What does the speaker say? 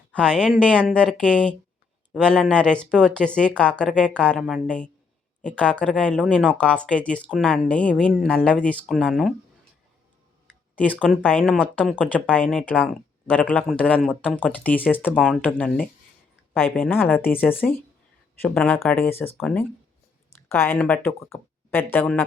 Hi అండి అందరికీ. ఇవాళ నా రెసిపీ వచ్చేసి కాకరకాయ కారం అండి. ఈ కాకరకాయలు నేను ఒక హాఫ్ కేజీ తీసుకున్నా అండి. ఇవి నల్లవి తీసుకున్నాను. తీసుకొని పైన మొత్తం కొంచెం పైన ఇట్లా గరకలాగా ఉంటుంది కదా, అది మొత్తం కొంచెం తీసేస్తే బాగుంటుందండి. పై పైన అలా తీసేసి శుభ్రంగా కడిగేసేసుకొని కాయని బట్టి ఒక్కొక్క పెద్దగా ఉన్న.